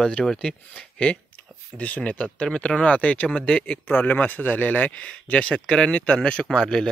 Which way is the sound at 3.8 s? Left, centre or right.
Left.